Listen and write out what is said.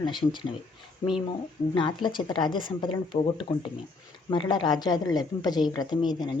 నశించినవి. మేము జ్ఞాతుల చేత రాజ్య సంపదలను పోగొట్టుకొంటిమి. మరల రాజ్యాదులు లభింపజేయు వ్రతమేదనని.